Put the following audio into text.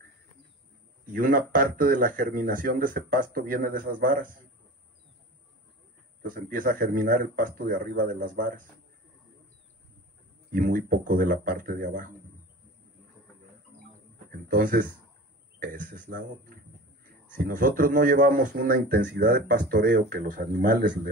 Y una parte de la germinación de ese pasto viene de esas varas. Entonces empieza a germinar el pasto de arriba de las varas y muy poco de la parte de abajo. Entonces, esa es la otra. Si nosotros no llevamos una intensidad de pastoreo que los animales le